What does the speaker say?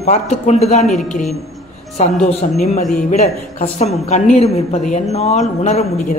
பார்த்து கொண்டுதான் இருக்கிறேன். சந்தோஷம் நிம்மதியை விட கஷ்டமும் கண்ணீரும் இருப்பதை என்னால் உணர முடிகிறது.